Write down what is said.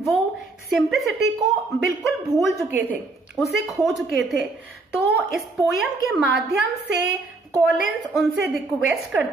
वो सिंप्लिसिटी को बिल्कुल भूल चुके थे, उसे खो चुके थे। तो इस पोयम के माध्यम से कॉलिंस उनसे रिक्वेस्ट करते।